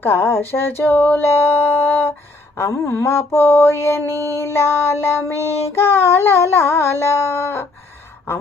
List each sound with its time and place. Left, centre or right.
0.0 s child singing: left